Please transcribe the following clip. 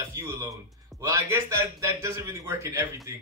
Left you alone. Well, I guess that doesn't really work in everything.